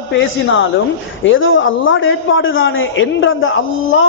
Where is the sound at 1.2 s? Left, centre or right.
Left.